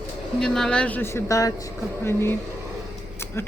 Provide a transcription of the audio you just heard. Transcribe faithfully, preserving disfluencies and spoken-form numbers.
Nie należy się dać, kochani.